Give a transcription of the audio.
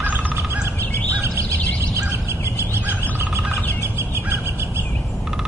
(no speech)